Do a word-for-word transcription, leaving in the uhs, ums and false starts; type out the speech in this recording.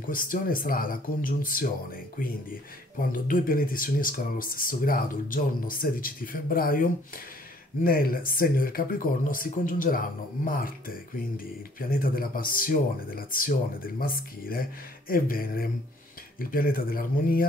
Questione sarà la congiunzione, quindi quando due pianeti si uniscono allo stesso grado il giorno sedici di febbraio, nel segno del Capricorno si congiungeranno Marte, quindi il pianeta della passione, dell'azione, del maschile, e Venere, il pianeta dell'armonia,